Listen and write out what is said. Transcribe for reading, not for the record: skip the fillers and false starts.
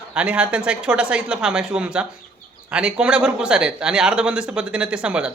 आणि हा त्यांचा एक छोटासा इथला फार्म आहे शुभमचा आणि कोंबड्या भरपूर साऱ्या आहेत आणि अर्धबंदिस्त पद्धतीने ते सांभाळतात.